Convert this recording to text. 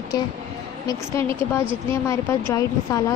ठीक है। मिक्स करने के बाद जितने हमारे पास ड्राइड मसाला।